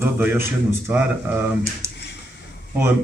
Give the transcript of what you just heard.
Dodao još jednu stvar. Ovo je